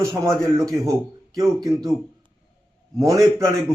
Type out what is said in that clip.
সমাজের লোকে হোক, কেউ কিন্তু মনে প্রাণে।